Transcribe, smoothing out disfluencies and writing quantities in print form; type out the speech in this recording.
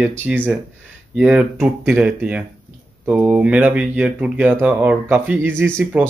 ये चीज़ है ये टूटती रहती है। तो मेरा भी ये टूट गया था और काफ़ी इजी सी प्रोसेस।